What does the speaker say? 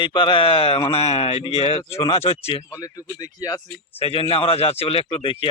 এই পারে মানে এদিকে ছৌ নাচ হচ্ছে, বলে একটু দেখিয়ে আসি, সেই জন্য আমরা যাচ্ছি বলে একটু দেখি।